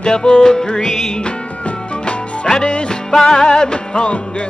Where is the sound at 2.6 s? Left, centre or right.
Left.